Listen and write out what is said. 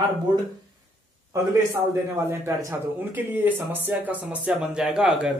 Board अगले साल देने वाले हैं प्यारे छात्रों, उनके लिए ये समस्या का समस्या बन जाएगा। अगर।